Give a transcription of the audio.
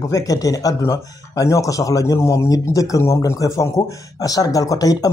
Bu fekkente ne àdduna ñoo ko soxla, ñun moom ñi dëkk ak moom dañ koy fonk, sargal ko teyit am.